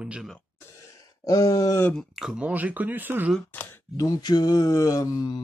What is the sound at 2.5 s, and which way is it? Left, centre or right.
Speech, right.